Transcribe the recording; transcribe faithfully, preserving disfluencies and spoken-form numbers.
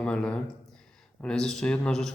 Lamele. Ale jest jeszcze jedna rzecz,